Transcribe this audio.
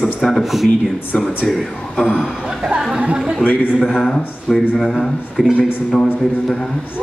Some stand-up comedians, some material. Ladies in the house, ladies in the house, can you make some noise, ladies in the house?